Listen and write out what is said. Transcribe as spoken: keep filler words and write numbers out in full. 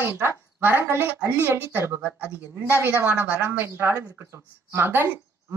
என்றால் வரங்களை அள்ளி அள்ளி தருபவர். அது எந்த விதமான வரம் என்றாலும் இருக்கட்டும். மகன்.